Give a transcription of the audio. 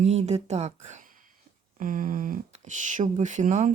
Мені йде так, щоб фінанси.